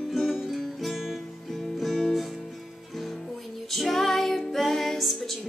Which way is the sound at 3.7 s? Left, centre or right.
Centre.